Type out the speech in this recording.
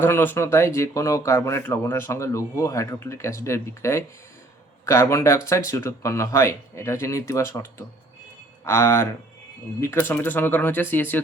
সাধারণ উষ্ণতায় যে কোনো কার্বনেট লবণের সঙ্গে লঘু হাইড্রোক্লোরিক অ্যাসিডের বিক্রিয়ায় carbon dioxide CO2 উৎপন্ন হয়। এটা হচ্ছে নীতি বা শর্ত। আর বিক্রিয়া সমিত সমীকরণ হচ্ছে CaCO।